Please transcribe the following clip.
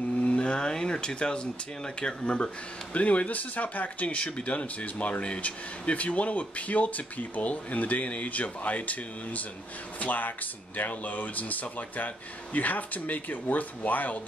2009 or 2010, I can't remember. But anyway, this is how packaging should be done in today's modern age. If you want to appeal to people in the day and age of iTunes and FLACs and downloads and stuff like that, you have to make it worthwhile.